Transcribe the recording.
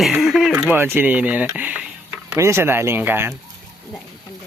Huwag mo ang sinini na. Ngunyan sa nahiling kan? Dai, kan